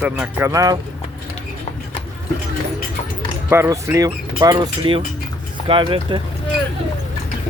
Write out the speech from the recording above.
На канал. Пару слів скажете.